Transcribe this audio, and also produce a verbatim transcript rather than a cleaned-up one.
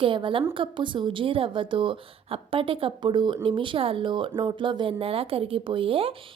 కేవలం కప్పు సూజీ రవ్వతో అప్పటికప్పుడు నిమిషాల్లో నోట్లో వెన్నలా కరిగిపోయే.